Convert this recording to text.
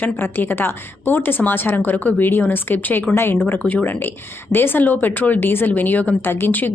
ప్రత్యేకత. పూర్తి సమాచారం కొరకు వీడియోను స్కిప్ చేయకుండా ఎండ్ వరకు చూడండి. దేశంలో పెట్రోల్, డీజిల్ వినియోగం తగ్గించి.